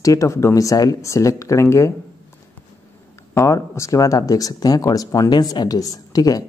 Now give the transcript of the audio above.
State of domicile select करेंगे और उसके बाद आप देख सकते हैं कॉरेस्पॉन्डेंस एड्रेस, ठीक है।